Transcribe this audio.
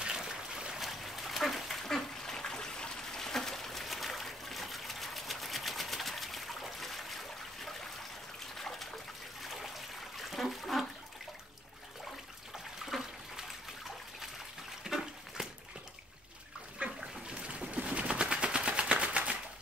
(no speech)